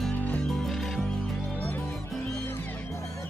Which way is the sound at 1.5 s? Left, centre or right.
Left.